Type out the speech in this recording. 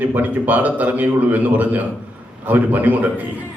പണിക്ക് പാടത്തിറങ്ങിയുള്ളൂ എന്ന് പറഞ്ഞ് അവർ പണിമുടക്കി.